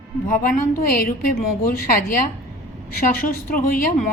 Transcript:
ভবানন্দ এরূপে মোগল সাজিয়া সশস্ত্র হইয়া।